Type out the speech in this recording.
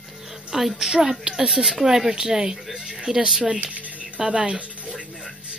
I dropped a subscriber today. He just went bye-bye.